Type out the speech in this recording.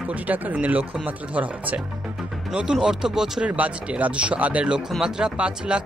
কোটি টাকা ঋণের লক্ষ্যমাত্রা ধরা হচ্ছে। নতুন অর্থ বছরের বাজেটে রাজস্ব আদায়ের লক্ষ্যমাত্রা 5 লাখ।